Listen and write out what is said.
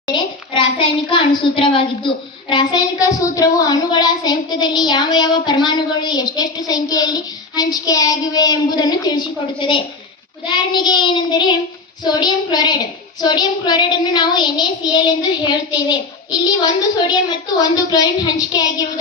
ರಾಸಾಯನಿಕ ಅಣುಸೂತ್ರವಾಗಿದ್ದು, ರಾಸಾಯನಿಕ ಸೂತ್ರವು ಅಣುಗಳ ಸಂಯುಕ್ತದಲ್ಲಿ ಯಾವ ಯಾವ ಪರಮಾಣುಗಳು ಎಷ್ಟೆಷ್ಟು ಸಂಖ್ಯೆಯಲ್ಲಿ ಹಂಚಿಕೆಯಾಗಿವೆ ಎಂಬುದನ್ನು ತಿಳಿಸಿಕೊಡುತ್ತದೆ. ಉದಾಹರಣೆಗೆ ಏನೆಂದರೆ sodium chloride. Sodium chloride ಅನ್ನು ನಾವು NaCl ಎಂದು ಹೇಳುತ್ತೇವೆ. ಇಲ್ಲಿ ಒಂದು ಸೋಡಿಯಂ ಮತ್ತು ಒಂದು ಕ್ಲೋರಿನ್ ಹಂಚಿಕೆಯಾಗಿರುವುದನ್ನು.